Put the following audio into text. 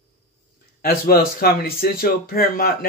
As well as Comedy Central, Paramount.